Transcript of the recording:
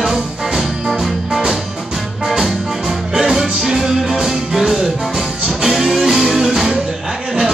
It would sure do me good to do you good. I can help.